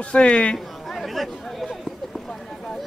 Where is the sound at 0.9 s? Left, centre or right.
Centre.